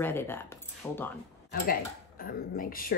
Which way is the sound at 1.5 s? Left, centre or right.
Left.